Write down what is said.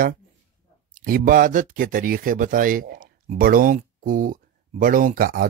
इबादत के तरीक़े बताए, बड़ों का।